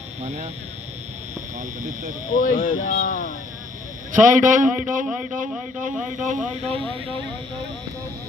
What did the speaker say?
Side out.